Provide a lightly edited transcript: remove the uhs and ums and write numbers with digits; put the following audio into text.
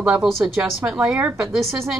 Levels adjustment layer, but this isn't